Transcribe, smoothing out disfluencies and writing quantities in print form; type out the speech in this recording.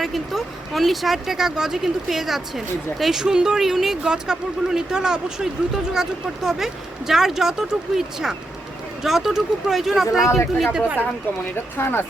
কিন্তু অনলি 60 টাকা গজে কিন্তু পেয়ে যাচ্ছেন। তো এই সুন্দর ইউনিক গজ কাপড়গুলো নিতে হলে অবশ্যই দ্রুত যোগাযোগ করতে হবে। যার যতটুকু ইচ্ছা, যতটুকু প্রয়োজন আপনারা কিন্তু নিতে পারেন। আনকমন, এটা থান আছে।